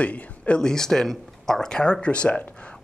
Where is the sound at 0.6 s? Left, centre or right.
Centre.